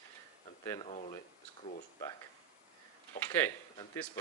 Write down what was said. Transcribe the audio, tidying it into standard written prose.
And then only screws back. Okay, and this